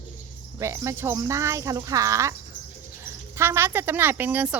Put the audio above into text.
แวะมาชมได้ค่ะลูกค้า ทางร้านจะจำหน่ายเป็นเงินสด